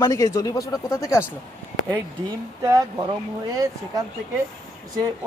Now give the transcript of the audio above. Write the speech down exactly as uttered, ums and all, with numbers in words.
মানে কি, এই জলীয় বাষ্পটা কোথা থেকে আসলো? এই ডিমটা গরম হয়ে সেখান থেকে সে।